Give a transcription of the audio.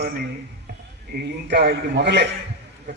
ఇంత ఇది మొదలే.